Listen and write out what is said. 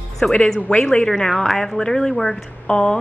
So it is way later now. I have literally worked all